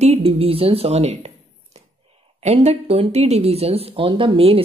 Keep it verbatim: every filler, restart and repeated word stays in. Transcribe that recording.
Divisions on it, and the twenty divisions on the main.